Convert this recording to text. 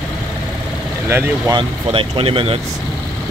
And let it run for like 20 minutes.